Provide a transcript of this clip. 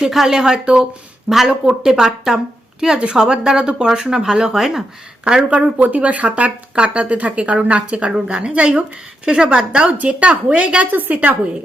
শেখালে হয়তো ভালো করতে পারতাম, ঠিক আছে? সবার দ্বারা তো পড়াশোনা ভালো হয় না, কারোর কারোর প্রতিভা সাঁতার কাটাতে থাকে, কারোর নাচে, কারোর গানে। যাই হোক, সেসব বাদ দাও, যেটা হয়ে গেছে সেটা হয়ে গেছে।